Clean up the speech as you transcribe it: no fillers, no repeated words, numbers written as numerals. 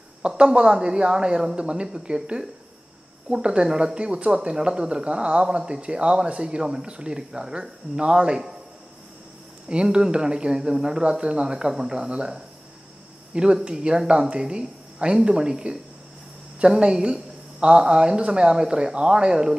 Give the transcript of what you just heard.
19ஆம் தேதி ஆணையர் வந்து மன்னிப்பு கேட்டு கூட்டத்தை நடத்தி உற்சவத்தை நடத்துவதற்கான ஆவணை செய்கிறோம் என்று சொல்லியிருக்கிறார்கள். நாளை, இன்று என்று நினைக்கிறேன், இது நடுராத்திரியில் நான் ரெக்கார்ட் பண்ணுறேன், அதனால் 22ஆம் தேதி 5 மணிக்கு சென்னையில் இந்து சமய அறநிலையத்துறை ஆணையர் அலுவலகத்தில்.